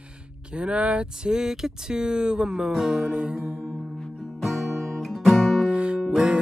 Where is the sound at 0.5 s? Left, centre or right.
Right.